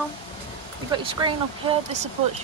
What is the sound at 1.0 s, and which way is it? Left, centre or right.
Speech, centre.